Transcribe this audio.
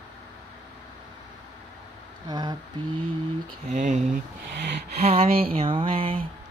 A BK, have it your way.